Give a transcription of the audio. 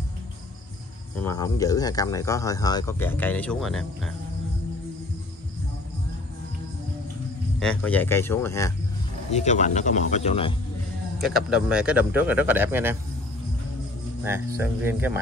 Nhưng mà không giữ ha, căm này có hơi hơi có vài cây này xuống rồi nè. Nè. Ha, có vài cây xuống rồi ha. Với cái vành nó có một cái chỗ này. Cái cặp đùm này, cái đùm trước này rất là đẹp nha anh em. Nè, sơn riêng cái.